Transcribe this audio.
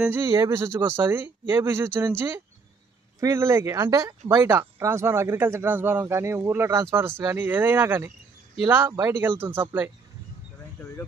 నుంచి ఏబీ స్విచ్కి వస్తుంది. AB switch నుంచి ఫీల్డ్లోకి, అంటే బయట transformer, agriculture transformer కానీ ఊర్లో ట్రాన్స్ఫార్మర్స్ కానీ ఏదైనా కానీ ఇలా బయటికి వెళ్తుంది సప్లై.